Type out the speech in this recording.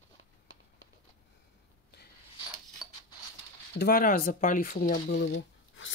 Два раза полив у меня был его.